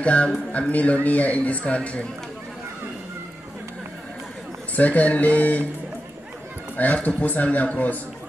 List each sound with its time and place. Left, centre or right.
0.0 s a man's voice: left
4.7 s a man's voice: left
6.8 s a man's voice: left